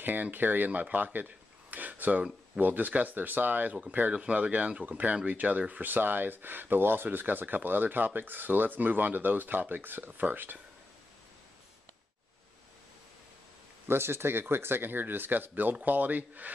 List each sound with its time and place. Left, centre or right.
0.0 s speech: right
4.1 s speech: right
13.8 s speech: right